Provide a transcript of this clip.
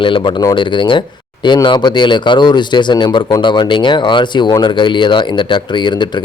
பட்டனோடு இருக்குதுங்க. TN 47 Karur station number கொண்ட வண்டிங்க. ஆர்சி ஓனர் கையிலேயே தான் இந்த டிராக்டர் இருந்துட்டு.